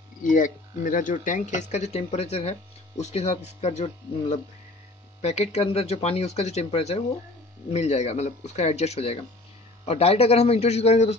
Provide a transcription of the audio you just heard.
ये मेरा जो टैंक है इसका जो टेम्परेचर है उसके साथ इसका जो मतलब पैकेट के अंदर जो पानी है उसका जो टेम्परेचर है वो मिल जाएगा, मतलब उसका एडजस्ट हो जाएगा। और डायरेक्ट अगर हम इंट्रोड्यूस करेंगे।